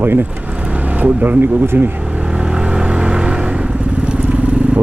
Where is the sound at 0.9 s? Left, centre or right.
Right.